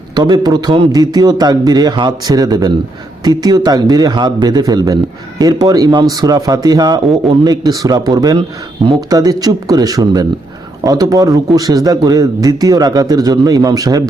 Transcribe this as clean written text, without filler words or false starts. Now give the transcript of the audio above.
তবে প্রথম, দ্বিতীয় তাকবীরে হাত ছেড়ে দেবেন, তৃতীয় তাকবীরে হাত বেঁধে ফেলবেন। এরপর ইমাম সূরা ফাতিহা ও অন্য একটি সূরা পড়বেন, মুক্তাদি চুপ করে শুনবেন। অতঃপর রুকু সেজদা করে দ্বিতীয় রাকাতের জন্য ইমাম সাহেব।